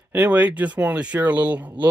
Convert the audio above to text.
Anyway, just wanted to share a little